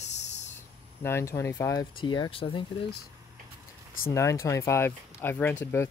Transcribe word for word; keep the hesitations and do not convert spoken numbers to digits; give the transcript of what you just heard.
nine twenty-five T X, I think it is. It's nine twenty-five. I've rented both.